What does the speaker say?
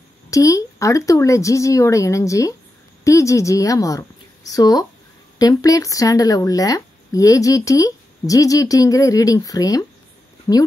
D அடுத்து உள்ள ஜிஜியோட இணைஞ்சி டிஜிஜியாக மாறும். ஸோ டெம்ப்ளேட் ஸ்ட்ராண்டில் உள்ள ஏஜிடி ஜிஜிடிங்கிற ரீடிங் ஃப்ரேம்.